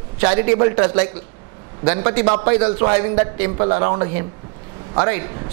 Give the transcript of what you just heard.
Charitable trust, like Ganpati Bappa is also having that temple around him. Alright.